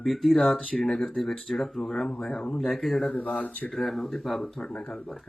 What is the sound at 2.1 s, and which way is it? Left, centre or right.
Speech, centre.